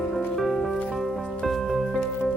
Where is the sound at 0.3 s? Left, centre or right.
Centre.